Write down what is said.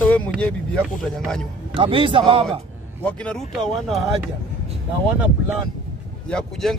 Wewe mwenyewe bibi yako utanyang'anywa. Kabisa baba. Wakina Ruto hawana haja na hawana plan ya kujenga.